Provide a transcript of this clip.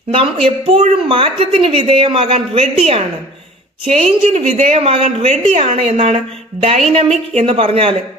എപ്പോഴും മാറ്റത്തിന് വിധേയമാകാൻ റെഡിയാണ്, ചേഞ്ചിന് വിധേയമാകാൻ റെഡിയാണ് എന്നാണ് ഡൈനമിക് എന്ന് പറഞ്ഞാൽ.